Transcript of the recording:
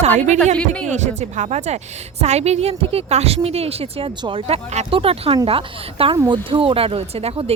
Siberian থেকে এসেছে, ভাবা যায়, সাইবেরিয়ান থেকে কাশ্মীরে এসেছে, আর জলটা এতটা ঠান্ডা তার মধ্যেও ওরা রয়েছে। দেখো।